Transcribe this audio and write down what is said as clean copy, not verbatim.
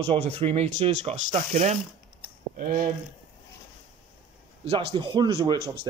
Those are 3 metres, got a stack of them. There's actually hundreds of worktops.